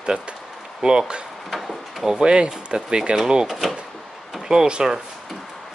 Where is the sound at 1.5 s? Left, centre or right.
Centre.